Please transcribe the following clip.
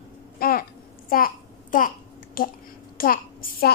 M, Z, D, K, K, S.